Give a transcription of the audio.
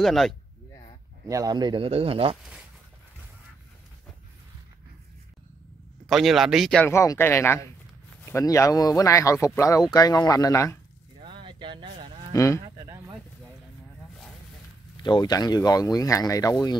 Anh ơi. Nghe là em đi đừng có tưới thằng đó. Coi như là đi hết trơn phải không cây này nè. Mình giờ bữa nay hồi phục lại là ok ngon lành rồi nè. Đó, ở trên đó là nó hết rồi đó, mới rồi. Trời, chặn vừa rồi nguyên hàng này đâu.